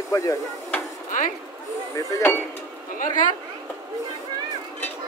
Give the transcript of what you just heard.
बजे आही। आए? मैसेज आही। हमर घर।